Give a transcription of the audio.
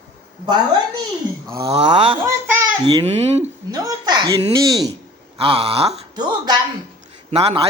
பவனி. ஆ. நூத்தன். இன். நூத்தன். இன்னி ஆ. தூகம். நான்.